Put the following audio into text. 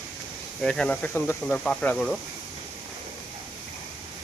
এখানে আছে সুন্দর সুন্দর পাকড়া গরু।